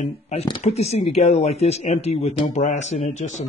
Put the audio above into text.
And I put this thing together like this, empty with no brass in it, just some